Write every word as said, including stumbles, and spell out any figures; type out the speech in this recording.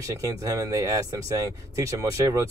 Came to him and they asked him, saying, Teacher, Moshe wrote